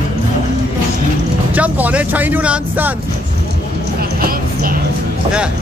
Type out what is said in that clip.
Jump on it, try and do an handstand. A handstand? Yeah.